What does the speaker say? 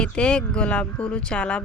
అయితే గులాబీ పూలు చాలా.